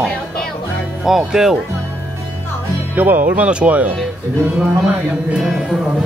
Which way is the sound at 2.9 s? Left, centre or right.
Right.